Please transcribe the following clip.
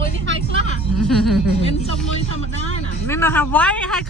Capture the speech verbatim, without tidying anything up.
លុយនេះហើយខ្លះមានសុំលុយធម្មតាណា មាននៅហាវ៉ៃហើយ។